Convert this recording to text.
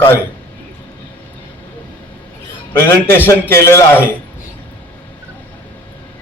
प्रकारे प्रेझेंटेशन केलेलं आहे.